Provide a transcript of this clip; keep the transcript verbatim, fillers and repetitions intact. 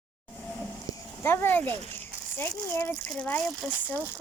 Добрий день. Сьогодні я відкриваю посилку.